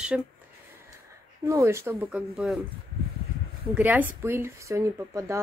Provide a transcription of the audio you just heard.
Ну и чтобы как бы грязь, пыль, все не попадало.